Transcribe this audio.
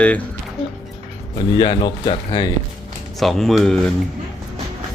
วันนี้ย่านกจัดให้20,000